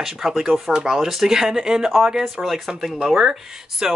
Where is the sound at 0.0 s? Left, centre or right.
Centre.